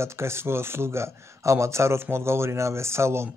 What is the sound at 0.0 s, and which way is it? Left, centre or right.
Speech, right.